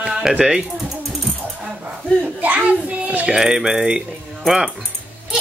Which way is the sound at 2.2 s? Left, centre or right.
Right.